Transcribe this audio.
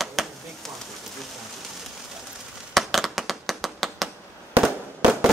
Big punches, big punches.